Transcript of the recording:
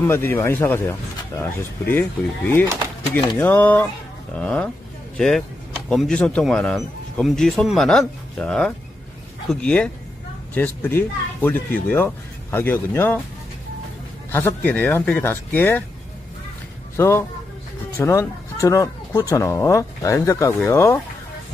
엄마들이 많이 사가세요. 자, 제스프리 구이구이. 크기는요, 자, 제 검지손톱만한, 검지손만한, 자, 크기의 제스프리 골드피고요. 가격은요, 5개네요. 한 팩에 5개. 그래서 9,000원, 9,000원, 9,000원. 자, 행사가고요.